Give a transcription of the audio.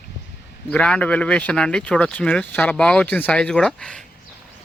Grand elevation అండి. చూడొచ్చు మీరు, చాలా బాగా వచ్చింది సైజ్ కూడా.